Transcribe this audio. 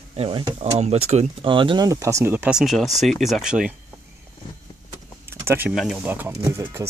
Anyway, but it's good. I don't know the passenger seat is actually, it's actually manual, but I can't move it because